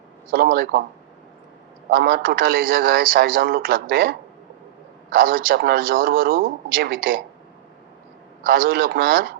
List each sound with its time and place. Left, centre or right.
0.3 s a man's voice: right
1.9 s a man's voice: right
5.1 s a man's voice: right
8.4 s a man's voice: right